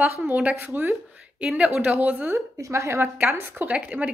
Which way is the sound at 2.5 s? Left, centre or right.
Right.